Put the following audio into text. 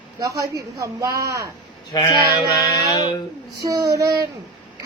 แล้วค่อยพิมพ์คำว่า แชร์แล้ว ชื่อเล่น